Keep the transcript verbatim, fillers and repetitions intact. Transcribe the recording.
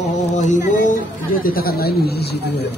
Ho hi wo je te ta kan nai nu ji ji.